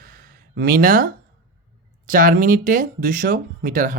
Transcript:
মিনা 4 মিনিটে 200 মিটার।